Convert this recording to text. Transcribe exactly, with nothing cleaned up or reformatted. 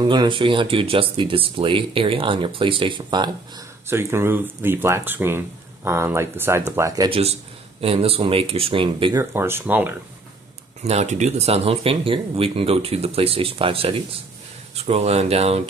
I'm going to show you how to adjust the display area on your PlayStation five. So you can remove the black screen on like the side, the black edges, and this will make your screen bigger or smaller. Now to do this on home screen here, we can go to the PlayStation five settings, scroll on down.